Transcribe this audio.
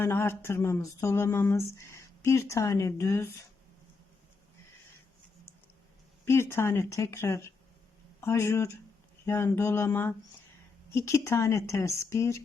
Arttırmamız, dolamamız, bir tane düz, bir tane tekrar ajur, yani dolama, iki tane ters, 1.